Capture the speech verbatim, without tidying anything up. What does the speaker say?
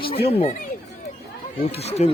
İstiyor mu? Yok, istemiyorum.